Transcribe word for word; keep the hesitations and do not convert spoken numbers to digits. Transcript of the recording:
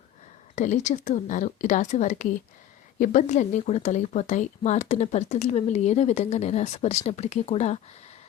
తెలియజేస్తూ ఉన్నారు. ఈ రాశి వారికి ఇబ్బందులన్నీ కూడా తొలగిపోతాయి. మారుతున్న పరిస్థితులు మిమ్మల్ని ఏదో విధంగా నిరాశపరిచినప్పటికీ కూడా.